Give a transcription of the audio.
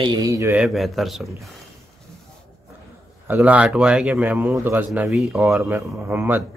यही जो है बेहतर समझा। अगला आठवां है कि महमूद गज़नवी और मोहम्मद।